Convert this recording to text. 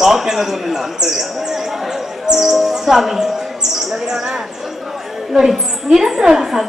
ಸಾಕೆನ್ನೋದು ನಿನ್ನ ಅಂತರ್ಯ. ಸ್ವಾಮಿ ನೋಡಿ, ನಿರಂತರವಾಗಿ.